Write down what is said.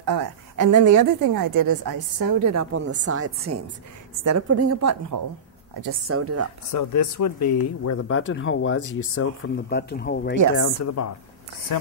And then the other thing I did is I sewed it up on the side seams. Instead of putting a buttonhole, I just sewed it up. So this would be where the buttonhole was. You sewed from the buttonhole right down to the bottom.